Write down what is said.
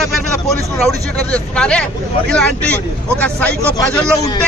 పేరు మీద పోలీసులు రౌడీ షీటర్ చేస్తున్నారే. ఇలాంటి ఒక సైకో ప్రజల్లో ఉంటే.